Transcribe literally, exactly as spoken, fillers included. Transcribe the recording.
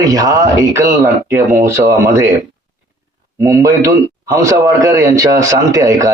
ह्या एकल नाट्य महोत्सवामध्ये मुंबईतून हंसा वाडकर यांच्या सांगते ऐका.